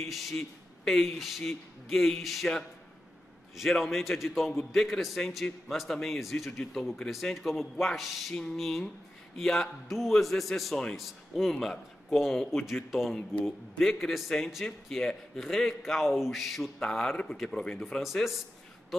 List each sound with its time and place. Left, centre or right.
0.1 s a man's voice: centre
3.7 s a man's voice: centre
11.5 s a man's voice: centre
18.0 s a man's voice: centre